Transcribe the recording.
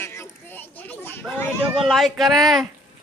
तो वीडियो को लाइक करें।